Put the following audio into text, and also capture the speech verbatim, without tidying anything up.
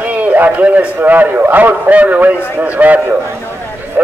Aquí en este barrio. I was born and raised in this barrio.